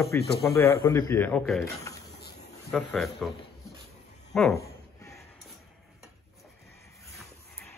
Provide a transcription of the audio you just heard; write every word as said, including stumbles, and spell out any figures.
Capito, quando è, quando è pieno, ok. Perfetto. Oh.